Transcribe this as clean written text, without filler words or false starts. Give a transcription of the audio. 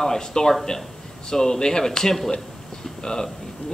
I start them. So they have a template.